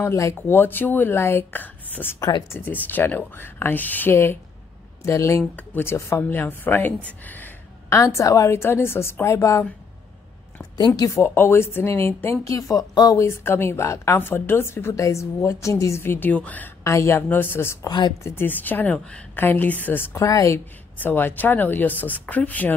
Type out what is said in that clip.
Like what you would like, subscribe to this channel and share the link with your family and friends. And to our returning subscriber, thank you for always tuning in. Thank you for always coming back. And for those people that is watching this video and you have not subscribed to this channel, kindly subscribe to our channel. Your subscription.